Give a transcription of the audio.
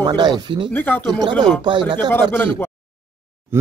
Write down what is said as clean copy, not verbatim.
Mandat est fini, qu'il travaille ou pas, il n'a qu'à partir.